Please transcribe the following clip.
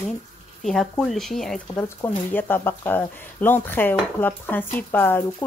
فيها كل شيء، يعني تقدر تكون هي طبق l'entrée و plat principal.